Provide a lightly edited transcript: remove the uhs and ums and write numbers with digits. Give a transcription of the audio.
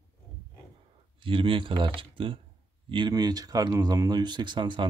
20'ye kadar çıktı. 20'ye çıkardığım zaman da 180 santim.